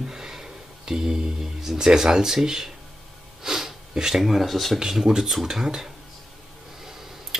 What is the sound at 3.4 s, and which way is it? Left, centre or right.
Sneeze, centre.